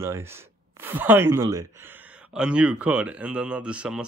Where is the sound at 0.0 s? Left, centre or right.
Centre.